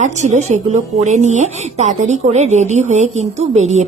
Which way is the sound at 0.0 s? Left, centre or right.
Centre.